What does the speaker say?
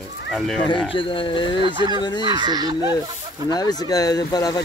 A Leonardo. Se ne venisse, non avesse che fare la.